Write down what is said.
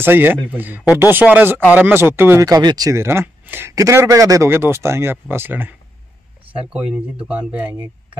सही है। बिल्कुल जी। और 200 RMS होते हुए भी काफी अच्छी दे रहा है ना। कितने रुपए का दे दोगे, दोस्त आएंगे आपके पास लेने? सर कोई नहीं जी, दुकान पे आएंगे।